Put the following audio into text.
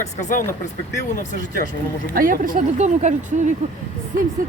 Сказав на перспективу на все життя, що воно може бути. А я прийшла додому, кажу чоловіку, 70.